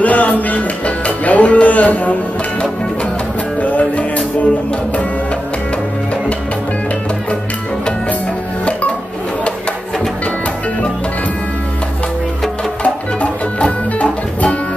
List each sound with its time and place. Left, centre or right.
0.0 s music: left
3.6 s music: left
12.8 s music: left